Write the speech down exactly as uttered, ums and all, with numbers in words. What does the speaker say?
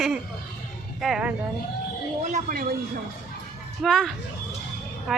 કઈ વાંધો નહીં. ઓલા પણ વહી જાઉં. વાહ.